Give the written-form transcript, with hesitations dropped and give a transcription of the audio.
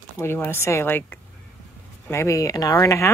What do you want to say? Like maybe an hour and a half?